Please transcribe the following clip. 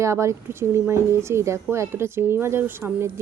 আবার একটু চিংড়ি মাছ নিয়েছি। এই দেখো এতটা চিংড়ি মাছ, আর সামনের দিকে।